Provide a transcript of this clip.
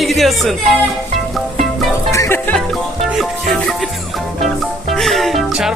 Gidiyorsun? Çarp.